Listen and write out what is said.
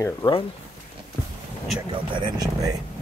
Hear it run. Check out that engine bay.